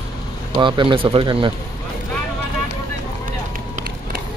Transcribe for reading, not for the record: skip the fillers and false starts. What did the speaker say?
वहाँ पे हमने सफ़र करना है।